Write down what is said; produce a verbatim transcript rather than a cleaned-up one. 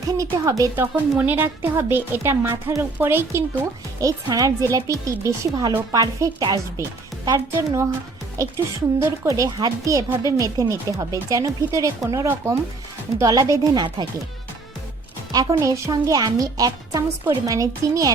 নিতে হবে তখন মনে রাখতে হবে এটা মাথার উপরেই কিন্তু এই ছানার জিলাপিটি বেশি ভালো পারফেক্ট আসবে। তার জন্য একটু সুন্দর করে হাত দিয়ে এভাবে মেথে নিতে হবে যেন ভিতরে কোনো রকম দলা বেঁধে না থাকে। এখন এর সঙ্গে আমি এক চামচ পরিমাণে চিনি।